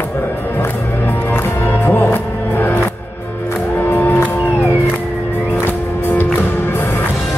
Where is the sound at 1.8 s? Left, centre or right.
Left.